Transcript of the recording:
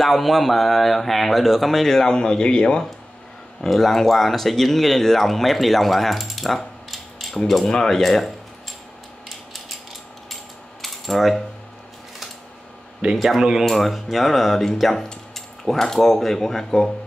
Lông á mà hàng lại được á, mấy ni lông rồi dẻo dẻo á, lăn qua nó sẽ dính cái ni lông, mép ni lông lại ha. Đó, công dụng nó là vậy á. Rồi điện châm luôn nha mọi người, nhớ là điện châm của Hakko, cái này của Hakko.